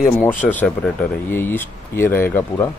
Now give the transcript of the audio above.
ये moisture separator है, ये ईस्ट ये रहेगा पूरा।